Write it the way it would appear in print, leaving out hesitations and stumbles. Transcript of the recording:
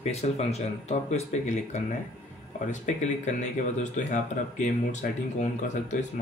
Special function, तो आपको इस पर क्लिक करना है। और इस पर क्लिक करने के बाद दोस्तों यहाँ पर आप game mode setting को ऑन कर सकते हो।